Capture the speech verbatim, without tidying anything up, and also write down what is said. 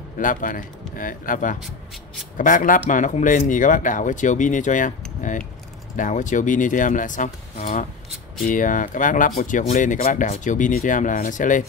Lắp vào này. Đấy, lắp vào. Các bác lắp mà nó không lên thì các bác đảo cái chiều pin đi cho em. Đấy, đảo cái chiều pin đi cho em là xong. Đó. Thì à, các bác lắp một chiều không lên thì các bác đảo chiều pin đi cho em là nó sẽ lên.